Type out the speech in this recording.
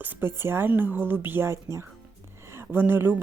У спеціальних голуб'ятнях. Вони люблять.